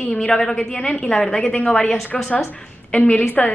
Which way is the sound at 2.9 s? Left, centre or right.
Left.